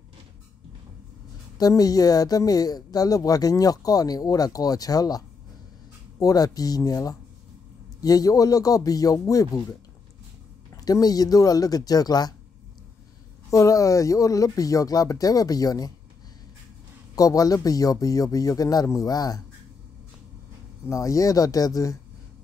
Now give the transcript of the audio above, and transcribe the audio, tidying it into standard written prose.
တမီတမီတလဘကညကောနေအိုရာကောချလာ အိုရာပီနေလား ရေယိုလကဘီယောဝေဘူးတဲ့တမီယဒိုလကချကလာ အိုယိုလပီယောကလာပတဲဝပယောနေကောဘလပယောပယောပယောကနာမူပါနော်။ ရဲတော့တဲ့သူ။